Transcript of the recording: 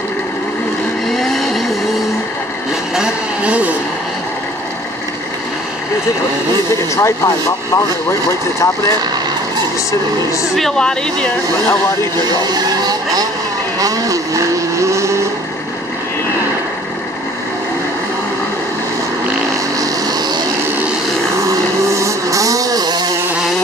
You need to take a tripod, mount it right to the top of that, and just sit it. This would be a lot easier. A lot easier, though.